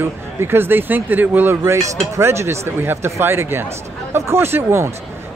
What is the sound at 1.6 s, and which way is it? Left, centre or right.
Speech, right.